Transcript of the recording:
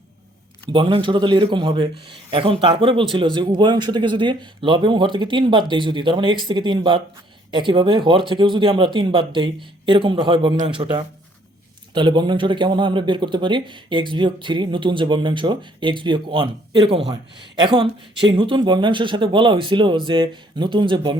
ভগ্নাংশটা তাহলে এরকম হবে। এখন তারপরে বলছিল যে উভয় অংশ থেকে যদি লব এবং হর থেকে 3 বাদ দেই যদি, তার মানে এক্স থেকে 3 বাদ, একইভাবে হর থেকেও যদি আমরা 3 বাদ দেই, এরকমটা হয় ভগ্নাংশটা। তাহলে ভগ্নাংশটা কেমন হয় আমরা বের করতে পারি, এক্স বিয়োগ 3, নতুন যে ভগ্নাংশ এক্স বিয়োগ 1, এরকম হয়। এখন সেই নতুন ভগ্নাংশের সাথে বলা হয়েছিল যে নতুন যে ভগ্নাংশ।